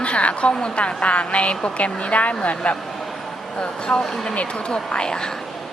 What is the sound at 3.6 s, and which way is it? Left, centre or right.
Speech, left.